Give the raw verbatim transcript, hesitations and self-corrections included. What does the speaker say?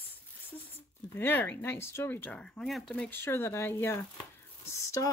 This is a very nice jewelry jar. I'm gonna have to make sure that I uh, stop.